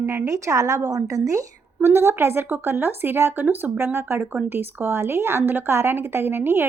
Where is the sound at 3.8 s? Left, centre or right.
Right.